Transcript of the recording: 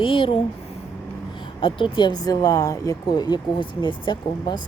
Сиру. А тут я взяла якогось м'ясця, ковбаски.